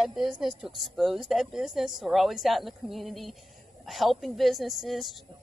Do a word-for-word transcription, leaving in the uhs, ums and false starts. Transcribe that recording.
Business, to expose that business. We're always out in the community helping businesses.